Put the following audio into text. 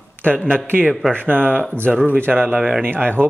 तर नक्की हे प्रश्न जरूर विचारायला हवे आणि I hope.